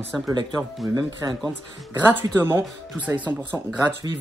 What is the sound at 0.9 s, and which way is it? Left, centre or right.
Speech, right.